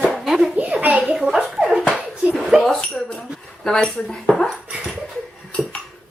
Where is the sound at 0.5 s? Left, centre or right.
Right.